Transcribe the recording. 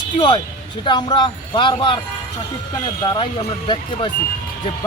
হয়, সেটা আমরা বারবার শাকিব খানের দ্বারাই আমরা দেখতে পাইছি যে।